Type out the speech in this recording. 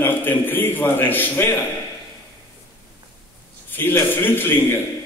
Nach dem Krieg waren schwer. Viele Flüchtlinge.